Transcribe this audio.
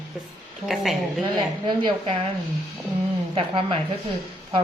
กระแสเลือด นั่นแหละเรื่องเดียวกัน แต่ความหมายก็คือพอ